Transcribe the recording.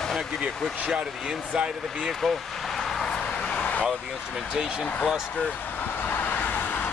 I'll give you a quick shot of the inside of the vehicle, all of the instrumentation cluster.